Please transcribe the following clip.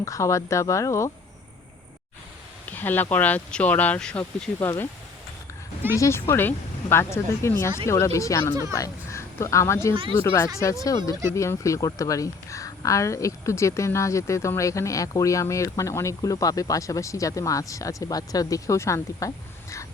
খাবার দাবার ও খেলা করা, চড়ার সব কিছুই পাবে। বিশেষ করে বাচ্চাদেরকে নিয়ে আসলে ওরা বেশি আনন্দ পায়। তো আমার যেহেতু দুটো বাচ্চা আছে, ওদেরকে দিয়ে আমি ফিল করতে পারি। আর একটু যেতে না যেতে তোমরা এখানে অ্যাকোরিয়ামের মানে অনেকগুলো পাবে পাশাপাশি, যাতে মাছ আছে, বাচ্চারা দেখেও শান্তি পায়।